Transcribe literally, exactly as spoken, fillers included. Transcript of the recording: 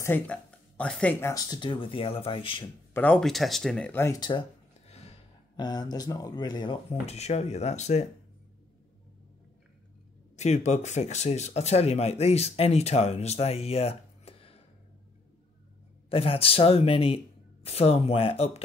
I think that I think that's to do with the elevation, but I'll be testing it later. And there's not really a lot more to show you. That's it. Few bug fixes. I tell you, mate, these Anytones, they uh, they've had so many firmware updates.